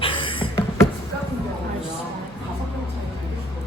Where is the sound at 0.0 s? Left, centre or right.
Centre.